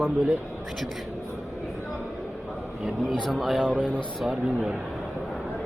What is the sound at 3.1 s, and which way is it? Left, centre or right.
Speech, centre.